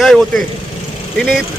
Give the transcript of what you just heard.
Ote. Tini.